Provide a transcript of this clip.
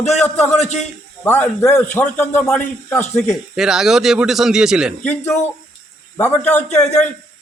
পদযাত্রা করেছি বা শরৎচন্দ্র বাড়ির কাছ থেকে। এর আগেও ডেপুটেশন দিয়েছিলেন। কিন্তু ব্যাপারটা হচ্ছে এদের।